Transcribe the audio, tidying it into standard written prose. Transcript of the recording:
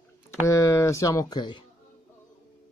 Siamo ok.